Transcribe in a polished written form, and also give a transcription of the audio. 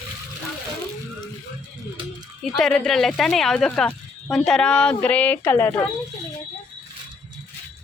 ಈ ಥರದ್ರಲ್ಲೇ ತಾನೇ? ಯಾವುದಕ್ಕ ಒಂಥರ ಗ್ರೇ ಕಲರು.